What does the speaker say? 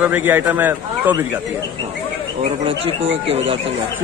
रुपए की आइटम है तो बिक जाती है। और अपना चीकू का क्या बाजार चल रहा है?